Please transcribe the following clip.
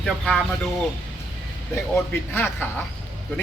จะพามาดู ไดโอด bridge 5 ขา ตัวนี้